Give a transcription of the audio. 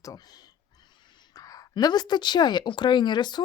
Не вистачає Україні ресурсів.